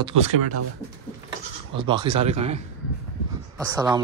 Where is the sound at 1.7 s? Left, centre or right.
Centre.